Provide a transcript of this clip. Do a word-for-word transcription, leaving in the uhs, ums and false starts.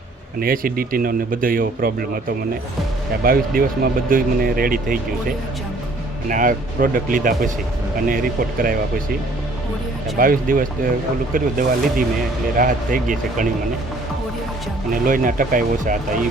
અને એસિડિટીનો ને બધો એવો પ્રોબ્લેમ હતો મને. આ બાવીસ દિવસમાં બધું મને રેડી થઈ ગયું છે અને આ પ્રોડક્ટ લીધા પછી અને રિપોર્ટ કરાવ્યા પછી આ બાવીસ દિવસ ઓલું કર્યું, દવા લીધી મેં, એટલે રાહત થઈ ગઈ છે ઘણી મને. અને લોહીના ટકાય ઓછા હતા એ.